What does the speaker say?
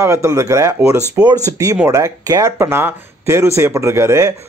இருக்கிற ஒரு ஸ்போர்ட்ஸ் டீமோட கேப்டனாக தேர்வு செய்யப்பட்டிருக்காரு.